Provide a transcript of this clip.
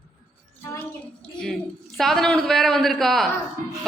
ம். சாதனா, உனக்கு வேற வந்திருக்கா?